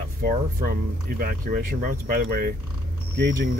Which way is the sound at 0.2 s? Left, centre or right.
Right.